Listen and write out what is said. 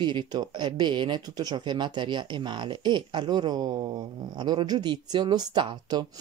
Spirito è bene, tutto ciò che è materia è male, e a loro giudizio lo Stato